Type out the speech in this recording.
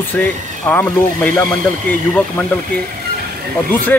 दूसरे आम लोग, महिला मंडल के, युवक मंडल के और दूसरे।